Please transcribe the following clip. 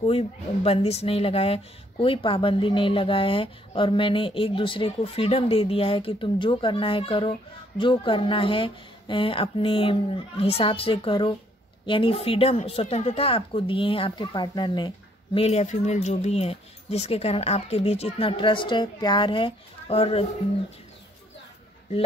कोई बंदिश नहीं लगाया, कोई पाबंदी नहीं लगाया है और मैंने एक दूसरे को फ्रीडम दे दिया है कि तुम जो करना है करो, जो करना है अपने हिसाब से करो। यानी फ्रीडम, स्वतंत्रता आपको दिए हैं आपके पार्टनर ने, मेल या फीमेल जो भी हैं, जिसके कारण आपके बीच इतना ट्रस्ट है, प्यार है और।